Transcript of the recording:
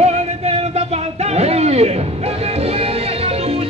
Aí.